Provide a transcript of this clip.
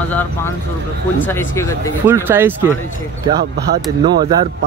500 रुपये full size के गद्दे। फुल साइज के, क्या बात है। 9,500।